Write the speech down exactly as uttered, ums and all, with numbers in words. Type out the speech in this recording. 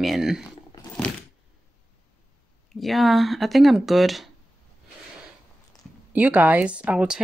In. Yeah, I think I'm good. You guys, I will tell.